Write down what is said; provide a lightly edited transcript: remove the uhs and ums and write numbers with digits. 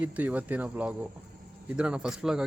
ಇತ್ತು ಇವತ್ತಿನ ವ್ಲಾಗು. ಇದು ನನ್ನ ಫಸ್ಟ್ ವ್ಲಾಗ್.